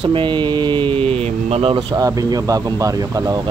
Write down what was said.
Sa may Malolos Avenue, Bagong Barrio, Caloocan.